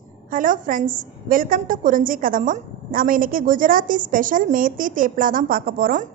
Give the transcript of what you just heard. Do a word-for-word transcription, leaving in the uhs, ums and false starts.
Hello friends, welcome to Kurinji Kadambam. நாம் இன்றைக்கி Gujarati special methi தேப்லா தான் பார்க்க போகிறோம்.